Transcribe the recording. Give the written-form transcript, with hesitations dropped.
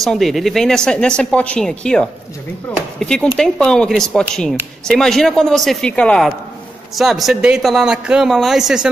Dele. Ele vem nessa potinho aqui, ó. Já vem pronto. E fica um tempão aqui nesse potinho. Você imagina quando você fica lá, sabe? Você deita lá na cama lá e você